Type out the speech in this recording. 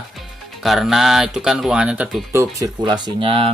Karena itu kan ruangannya tertutup, sirkulasinya